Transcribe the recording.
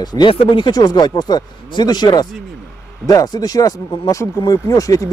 Я с тобой не хочу разговаривать, просто в следующий раз. Иди мимо. Да, в следующий раз машинку мою пнешь, я тебе.